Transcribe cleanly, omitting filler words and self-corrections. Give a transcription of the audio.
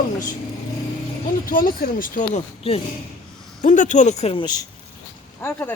Olmuş. Bunu tolu kırmış tolu. Dün. Bunu da tolu kırmış. Arkadaş.